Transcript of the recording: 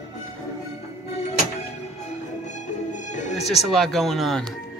There's just a lot going on.